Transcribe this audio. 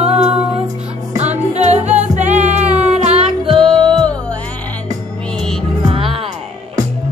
Under the bed I go and meet my.